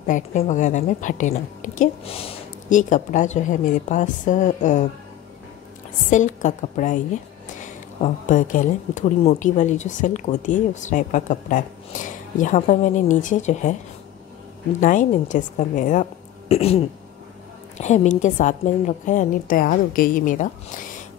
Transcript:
बैठने वगैरह में फटे ना, ठीक है। ये कपड़ा जो है मेरे पास सिल्क का कपड़ा है, ये आप कह लें थोड़ी मोटी वाली जो सिल्क होती है उस टाइप का कपड़ा है। यहाँ पर मैंने नीचे जो है 9 इंचेस का मेरा हेमिंग के साथ मैंने रखा है, यानी तैयार हो गया ये मेरा।